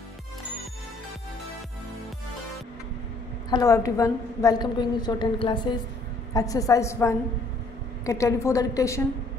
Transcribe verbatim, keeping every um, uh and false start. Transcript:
Hello everyone, welcome to English Shorthand classes. Exercise one. Get ready for the dictation.